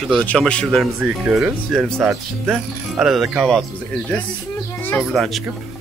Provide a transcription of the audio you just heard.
Şurada da çamaşırlarımızı yıkıyoruz. Yarım saat içinde. Arada da kahvaltımızı edeceğiz. Sonra buradan çıkıp.